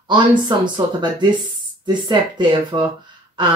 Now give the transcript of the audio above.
On some sort of a deceptive.